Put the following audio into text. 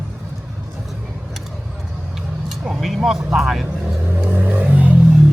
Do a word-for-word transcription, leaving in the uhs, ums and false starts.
โอ้ minimal style.